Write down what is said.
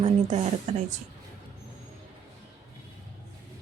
मणी तयार करायचे.